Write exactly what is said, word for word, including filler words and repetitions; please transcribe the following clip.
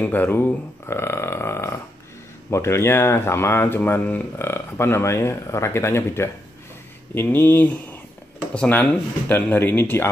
Baru, eh, modelnya sama, cuman eh, apa namanya, rakitannya beda. Ini pesanan dan hari ini di.